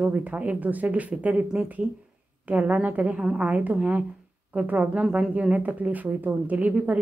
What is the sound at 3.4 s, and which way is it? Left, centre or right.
A woman's voice, right.